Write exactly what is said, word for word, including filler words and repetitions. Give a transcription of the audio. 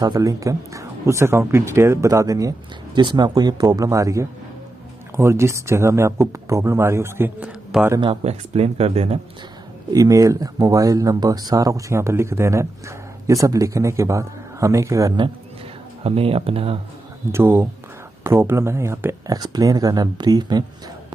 साथ लिंक है, उस अकाउंट की डिटेल बता देनी है जिसमें आपको ये प्रॉब्लम आ रही है और जिस जगह में आपको प्रॉब्लम आ रही है उसके बारे में आपको एक्सप्लेन कर देना है। Email, mobile number सारा कुछ यहाँ पर लिख देना है। ये सब लिखने के बाद हमें क्या करना है, हमें अपना जो प्रॉब्लम है यहाँ पे एक्सप्लेन करना है ब्रीफ में।